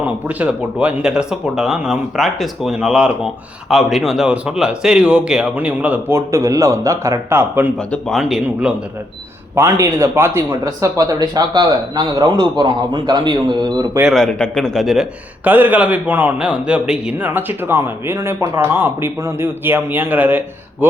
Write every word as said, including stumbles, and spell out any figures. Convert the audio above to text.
உனக்கு பிடிச்சதை போட்டு வா, இந்த ட்ரெஸ்ஸை போட்டால் தான் நம்ம ப்ராக்டிஸ்க்கு கொஞ்சம் நல்லாயிருக்கும் அப்படின்னு வந்து அவர் சொல்ல, சரி ஓகே அப்படின்னு இவங்களும் அதை போட்டு வெளில வந்தால் கரெக்டாக அப்பன்னு பார்த்து பாண்டியன் உள்ளே வந்துடுறாரு. பாண்டியன் இதை பார்த்து இவங்க ட்ரெஸ்ஸை பார்த்து அப்படியே ஷாக்காக, நாங்கள் கிரவுண்டுக்கு போகிறோம் அப்படின்னு கிளம்பி இவங்க இவர் போயிடுறாரு டக்குன்னு. கதிர் கதிர் கிளம்பி போன உடனே வந்து அப்படியே என்ன நினச்சிட்டு இருக்கான் அவன், வேணும்னே பண்ணுறானா அப்படி இப்படின்னு வந்து கியா மியாங்கிறாரு. கோ.